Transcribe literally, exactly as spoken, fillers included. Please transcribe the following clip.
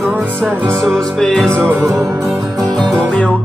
Non sei sospeso come un